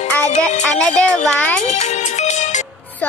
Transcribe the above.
Another one.